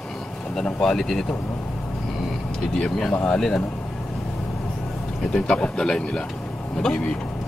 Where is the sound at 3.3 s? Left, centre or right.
Centre.